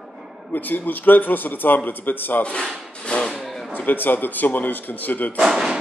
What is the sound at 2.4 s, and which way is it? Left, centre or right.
Speech, left.